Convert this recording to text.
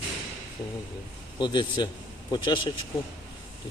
Кладеться по чашечку.